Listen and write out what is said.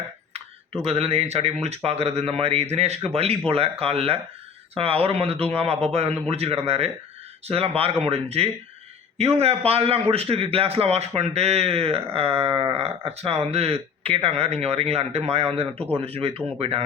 தூக்கத்துலேருந்து ஏஞ்சி அப்படியே முழிச்சு பார்க்குறது இந்த மாதிரி. தினேஷ்க்கு வலி போல் காலில். ஸோ அவரும் வந்து தூங்காமல் அப்பப்போ வந்து முழிச்சு கிடந்தார். ஸோ இதெல்லாம் பார்க்க முடிஞ்சுச்சு. இவங்க பால்லாம் குடிச்சிட்டு கிளாஸ்லாம் வாஷ் பண்ணிட்டு அர்ச்சனா வந்து கேட்டாங்க, நீங்கள் வரீங்களான்ட்டு. மாயா வந்து எனக்கு தூக்கம் வந்துருச்சு, போய் தூங்க போயிட்டாங்க.